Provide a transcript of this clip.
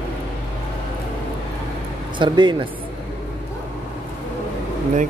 Sardinas.